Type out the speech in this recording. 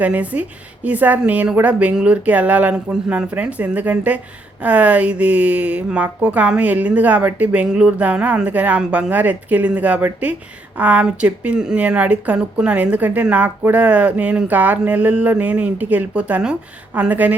అనేసి ఈసారి నేను కూడా బెంగళూరుకి వెళ్ళాలనుకుంటున్నాను ఫ్రెండ్స్. ఎందుకంటే ఇది మా అక్క ఒక ఆమె వెళ్ళింది కాబట్టి బెంగళూరు దాన, అందుకని ఆమె బంగారు ఎత్తుకెళ్ళింది కాబట్టి ఆమె చెప్పింది, నేను అడిగి కనుక్కున్నాను. ఎందుకంటే నాకు కూడా నేను ఇంకా 6 నెలల్లో నేను ఇంటికి వెళ్ళిపోతాను, అందుకని.